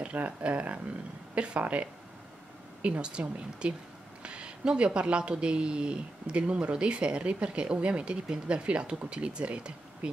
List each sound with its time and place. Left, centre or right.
0.0 s speech: right
2.8 s speech: right